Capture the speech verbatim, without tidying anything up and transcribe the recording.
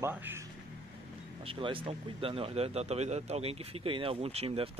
Baixo. Acho que lá eles estão cuidando, eu acho. Deve, talvez deve ter alguém que fica aí, né? Algum time deve estar.